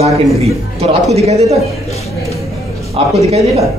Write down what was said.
Black and green. तो रात को दिखाई देता है? आपको दिखाई देगा?